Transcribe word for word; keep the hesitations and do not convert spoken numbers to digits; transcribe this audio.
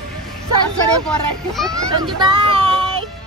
Sanju Sanju bye.